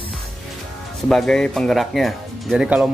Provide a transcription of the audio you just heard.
sebagai penggeraknya. Jadi kalau